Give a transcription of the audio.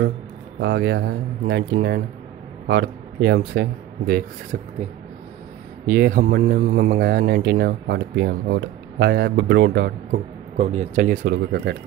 आ गया है 99 RPM से, देख सकते हैं। ये हमने मंगाया 99 RPM और आया ब्लू डार्ट को। चलिए शुरू करते।